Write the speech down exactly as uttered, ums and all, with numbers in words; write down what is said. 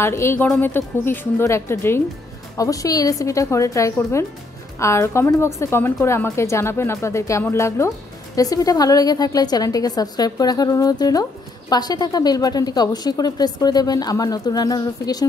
আর এই গরমে তো খুবই সুন্দর একটা ড্রিঙ্ক। অবশ্যই এই রেসিপিটা ঘরে ট্রাই করবেন আর কমেন্ট বক্সে কমেন্ট করে আমাকে জানাবেন আপনাদের কেমন লাগলো। রেসিপিটা ভালো লেগে থাকলে চ্যানেলটিকে সাবস্ক্রাইব করে রাখার অনুরোধ রইল। পাশে থাকা বেল বাটনটিকে অবশ্যই করে প্রেস করে দেবেন আমার নতুন রান্নার নোটিফিকেশন।